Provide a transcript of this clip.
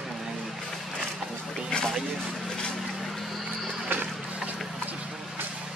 ពីបាយ។